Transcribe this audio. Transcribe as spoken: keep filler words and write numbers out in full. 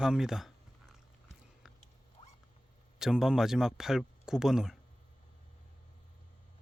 합니다. 전반 마지막 팔, 구 번 홀.